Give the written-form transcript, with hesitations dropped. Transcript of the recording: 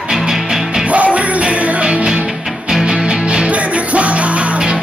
Where we live, baby, cry.